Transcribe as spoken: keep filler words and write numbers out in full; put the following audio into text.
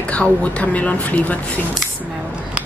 How watermelon flavored things smell.